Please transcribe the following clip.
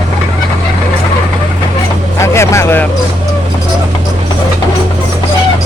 ทางแคบมากเลยครับ